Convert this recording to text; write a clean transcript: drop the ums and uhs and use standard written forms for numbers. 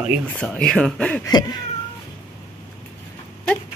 Sayang, sayang.